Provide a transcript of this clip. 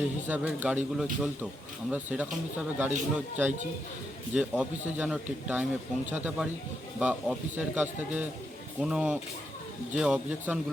হিসাবের গাড়িগুলো চলতো, আমরা সেরকম হিসাবে গাড়িগুলো চাইছি যে অফিসে যেন ঠিক টাইমে পৌঁছাতে পারি বা অফিসের কাছ থেকে কোনো যে অবজেকশানগুলো।